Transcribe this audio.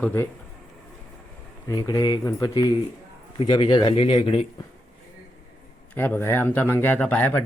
होते. आणि इकडे गणपती पूजा बिजा झालेली आहे इकडे. या बघा, हे आमचा मंग्या आता पाया पड.